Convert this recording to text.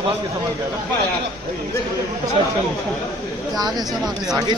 आगे सब आगे।